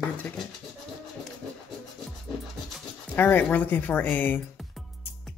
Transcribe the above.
Your ticket. All right, we're looking for a